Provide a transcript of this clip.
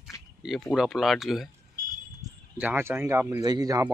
ये पूरा प्लाट जो है जहाँ चाहेंगे आप मिल जाएगी, जहाँ।